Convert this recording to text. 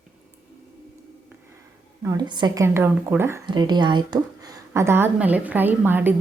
ನೋಡಿ, second round ಕೂಡ ready ಆಯಿತು. ಅದಾದಮೇಲೆ ಫ್ರೈ ಮಾಡಿದ.